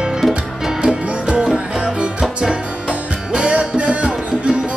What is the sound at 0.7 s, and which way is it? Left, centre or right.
Music, centre.